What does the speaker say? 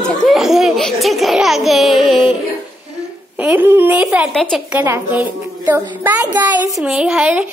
चक्कर आ गए, चक्कर आ गए, इतने ज्यादा चक्कर आ गए। तो बाय गाइस, मेरे हर।